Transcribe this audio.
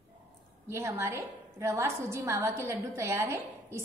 ये हमारे रवा सूजी मावा के लड्डू तैयार है।